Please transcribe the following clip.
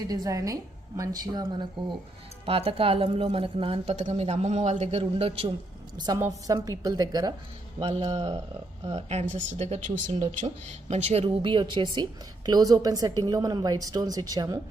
డిజైనే మంచిగా మనకు పాతకాలంలో మనకు నాన్ పతకం మీద అమ్మమ్మ వాళ్ళ దగ్గర ఉండొచ్చు, సమ్ పీపుల్ దగ్గర వాళ్ళ యాన్సెస్టర్ దగ్గర చూసి ఉండొచ్చు. మంచిగా రూబీ వచ్చేసి క్లోజ్ ఓపెన్ సెట్టింగ్లో మనం వైట్ స్టోన్స్ ఇచ్చాము.